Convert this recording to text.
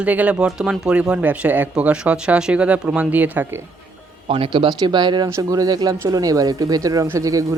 বলতে গেলে বর্তমান পরিবহন ব্যবসায় এক প্রকার সৎ সাহসিকতার প্রমাণ দিয়ে থাকে। অনেক তো বাসটির বাইরের অংশ ঘুরে দেখলাম, চলুন এবার একটু ভেতরের অংশ থেকে ঘুরে।